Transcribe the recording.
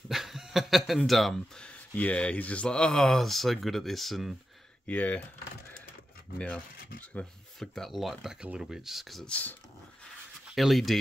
And yeah, he's just like, oh, so good at this. And yeah, now I'm just going to flick that light back a little bit just because it's LED.